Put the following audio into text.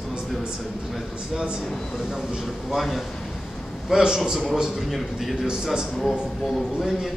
Хто нас дивиться інтернет-трансляції, перейдемо до жеребкування першого в цьому році турніру під егідою Асоціації дворового футболу Волині.